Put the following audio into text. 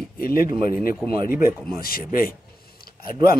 Elédùmarè ní kó máa rí bẹ́ẹ̀, kó máa ṣe bẹ́ẹ̀. Àdúrà.